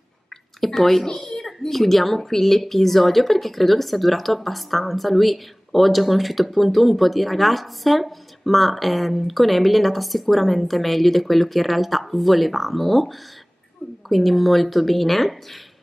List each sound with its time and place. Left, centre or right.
0.6 s speech: centre
1.3 s a sound: centre
1.7 s a woman's voice: centre